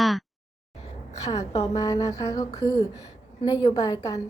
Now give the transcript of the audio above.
ค่ะต่อมานะคะก็คือ นโยบายการ